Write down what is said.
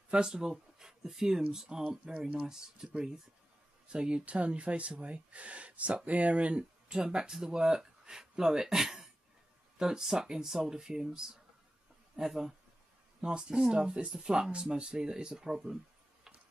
First of all, the fumes aren't very nice to breathe. So you turn your face away, suck the air in, turn back to the work, blow it. Don't suck in solder fumes, ever. Nasty stuff. It's the flux mostly that is a problem.